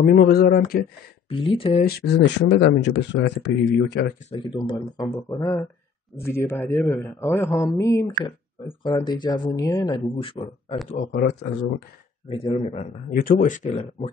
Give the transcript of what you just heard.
حامیمو بذارم که بلیتش، بذار نشون بدم اینجا به صورت preview که کسایی که دنبال می‌خوام بکنن ویدیو بعدی رو ببینن. آقای حامیم که خواننده جوونیه، نگو گوش برو، تو آپارات از اون ویدیو رو می‌بندن. یوتیوب مشکله.